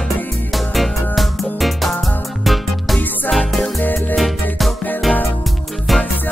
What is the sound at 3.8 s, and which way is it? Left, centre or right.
Music, left.